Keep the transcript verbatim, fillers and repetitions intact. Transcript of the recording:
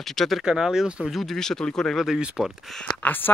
Znači, četiri kanala, jednostavno ljudi više toliko ne gledaju e-sport. A sad